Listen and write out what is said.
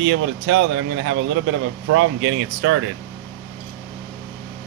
Be able to tell that I'm going to have a little bit of a problem getting it started.